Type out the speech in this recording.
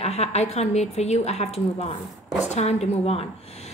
I can't wait for you. I have to move on. It's time to move on.